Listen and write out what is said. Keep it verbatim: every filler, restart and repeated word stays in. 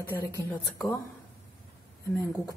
Atearekin lotzeko, hemen guk.